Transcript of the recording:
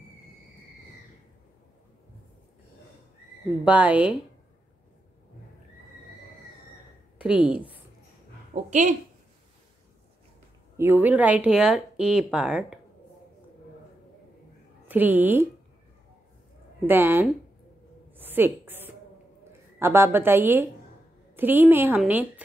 By threes. Okay, you will write here A part 3 then 6. अब आप बताइए 3 में हमने।